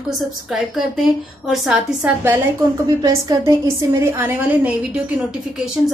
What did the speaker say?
को सब्सक्राइब कर दें और साथ ही साथ बेल आइकॉन को भी प्रेस कर दें। इससे मेरे आने वाले नई वीडियो की नोटिफिकेशन।